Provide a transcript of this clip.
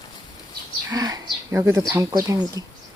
여기도 밤꽃 향기.